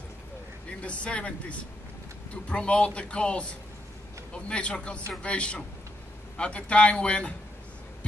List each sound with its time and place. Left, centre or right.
0.7 s speech: centre